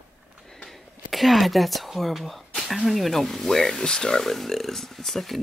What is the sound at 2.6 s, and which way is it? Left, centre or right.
Speech, centre.